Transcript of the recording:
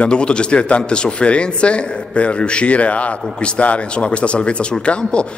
Abbiamo dovuto gestire tante sofferenze per riuscire a conquistare, insomma, questa salvezza sul campo.